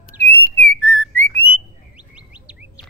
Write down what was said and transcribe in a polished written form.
(no speech)